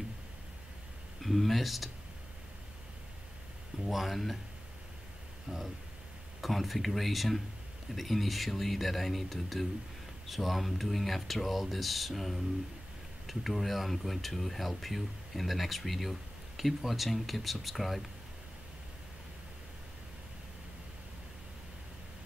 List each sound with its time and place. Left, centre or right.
1.2 s speech: centre
3.8 s speech: centre
5.5 s speech: right
6.4 s speech: centre